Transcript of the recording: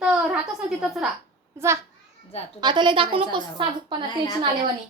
राहतोस ना तिथंच राहा, जा. जा तुला. आता लय दाखवू नको साजूकपणा, टेन्शन आलेवानी.